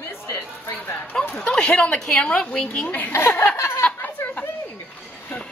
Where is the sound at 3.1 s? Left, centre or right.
Left.